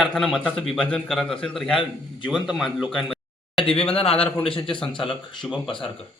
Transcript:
अर्थानं मताचं विभाजन करायचं असेल तर ह्या जिवंत लोकांमध्ये. दिव्यवंदन आधार फाउंडेशनचे संचालक शुभम पसारकर.